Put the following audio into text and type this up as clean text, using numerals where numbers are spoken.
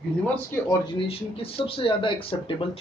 Universe के origination की सबसे ज़्यादा एक्सेप्टेबल।